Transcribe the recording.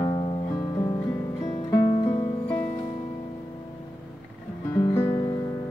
(no speech)